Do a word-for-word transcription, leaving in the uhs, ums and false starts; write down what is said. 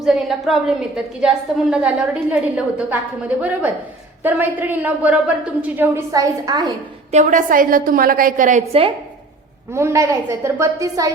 जणींना problem येतात की जास्त मुंडा झाल्यावर ढिल्लं ढिल्लं होतं काखेमध्ये, बरोबर? तर मैत्रिणींना, बरोबर तुमची जेवढी साईज आहे तेवढ्या साईजला तुम्हाला काय करायचंय, मुंडा घ्यायचा आहे. तर बत्तीस साईज.